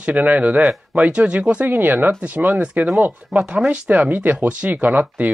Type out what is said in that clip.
しれないので、まあ一応自己責任にはなってしまうんですけれども、まあ試してはみてほしいかなっていう。